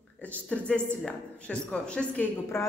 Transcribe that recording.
40 lat. Wszystkie jego prace.